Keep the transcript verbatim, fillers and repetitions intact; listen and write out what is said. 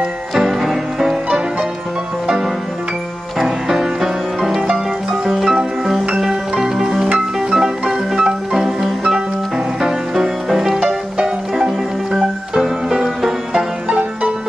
(no speech)